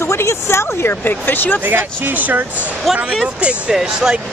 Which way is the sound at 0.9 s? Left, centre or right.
Left.